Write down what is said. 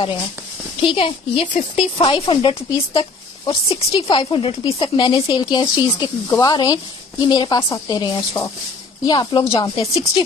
रहे हैं, ठीक है। ये 5500 रुपीज तक और 6500 रुपीज तक मैंने सेल किया, इस चीज के गवाह रहे हैं, ये मेरे पास आते रहे हैं स्टॉक, ये आप लोग जानते हैं। 60।